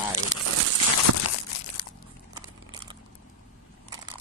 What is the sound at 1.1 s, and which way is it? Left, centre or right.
Crumpling, right.